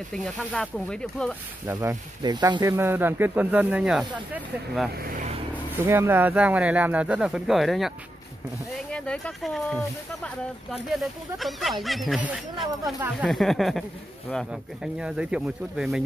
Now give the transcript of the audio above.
Tình tham gia cùng với địa phương ạ. Dạ vâng, để tăng thêm đoàn kết quân dân đấy nhỉ. Đoàn kết. Vâng. Chúng em là ra ngoài này làm là rất là phấn khởi đấy nhỉ. Đấy, anh em đấy, các cô với các bạn đoàn viên đấy cũng rất phấn khởi, nhìn thấy cứ làm vàng vàng rồi. Vâng, anh giới thiệu một chút về mình.